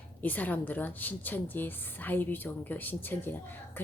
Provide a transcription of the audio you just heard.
이 사람들은 신천지, 사이비 종교 신천지는.